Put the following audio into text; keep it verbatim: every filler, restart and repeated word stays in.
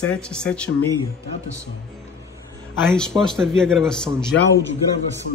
sete sete seis, tá, pessoal? A resposta via gravação de áudio, gravação